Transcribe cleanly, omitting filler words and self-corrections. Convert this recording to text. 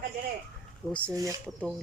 Gusto niya putulin.